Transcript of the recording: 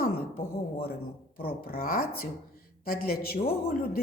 Вами поговоримо про працю та для чого людина.